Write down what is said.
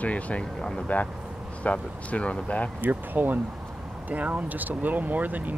So you're saying on the back, stop it sooner on the back? You're pulling down just a little more than you